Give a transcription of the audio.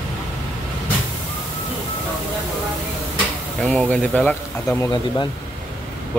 Yang mau ganti pelek atau mau ganti ban,